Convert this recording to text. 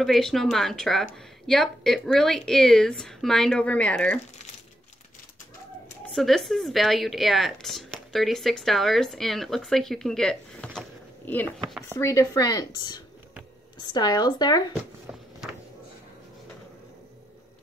Motivational mantra. Yep, it really is mind over matter. So this is valued at $36, and it looks like you can get, you know, three different styles there.